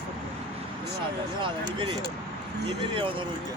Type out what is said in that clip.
Не надо, не надо, не бери. Не бери его на руки.